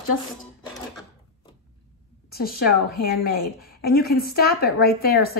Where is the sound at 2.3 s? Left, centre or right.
Left.